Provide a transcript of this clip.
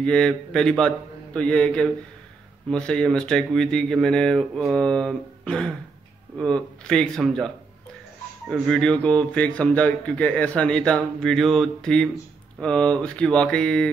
ये पहली बात तो ये है कि मुझसे ये मिस्टेक हुई थी कि मैंने फेक समझा, वीडियो को फेक समझा, क्योंकि ऐसा नहीं था। वीडियो थी उसकी वाकई।